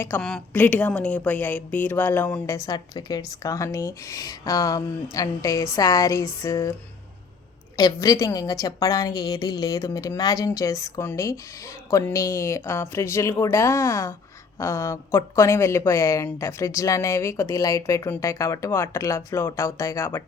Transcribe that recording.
కంప్లీట్గా మునిగిపోయాయి. బీరువాలో ఉండే సర్టిఫికేట్స్ కానీ, అంటే శారీస్, ఎవ్రీథింగ్, ఇంకా చెప్పడానికి ఏది లేదు. మీరు ఇమాజిన్ చేసుకోండి. కొన్ని ఫ్రిడ్జ్లు కూడా కొట్టుకొని వెళ్ళిపోయాయంట. ఫ్రిడ్జ్లు అనేవి కొద్దిగా లైట్ వెయిట్ ఉంటాయి కాబట్టి వాటర్లో ఫ్లోట్ అవుతాయి కాబట్టి.